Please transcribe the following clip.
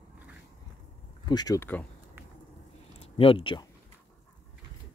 Puściutko. Miodzio.